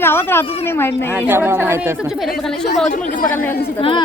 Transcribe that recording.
गावात राहतच नाही, माहित नाही. त्यामुळे माहितच नाही. तुमची बहीण बघायला, शिवभावाची मुलगीच बघायला नाही अजून सुद्धा.